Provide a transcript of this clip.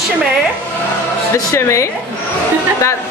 Shimmy. The shimmy. That.